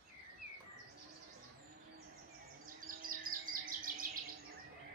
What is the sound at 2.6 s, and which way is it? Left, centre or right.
Bird, right.